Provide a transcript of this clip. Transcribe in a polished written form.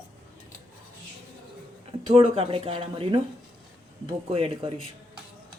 થોડોક આપણે કાળા મરીનો ભૂકો એડ કરીશું.